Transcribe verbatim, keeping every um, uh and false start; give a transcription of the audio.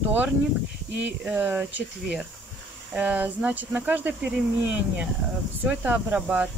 Вторник и э, четверг. Э, значит, на каждой перемене все это обрабатывается.